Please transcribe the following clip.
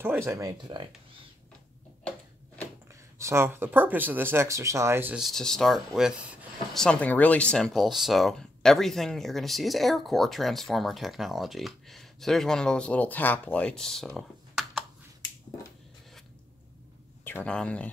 Toys I made today. So the purpose of this exercise is to start with something really simple. So everything you're going to see is Aircore transformer technology. So there's one of those little tap lights. So turn on the